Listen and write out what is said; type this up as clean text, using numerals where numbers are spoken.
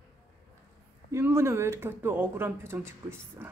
윤무는 왜 이렇게 또 억울한 표정 짓고 있어?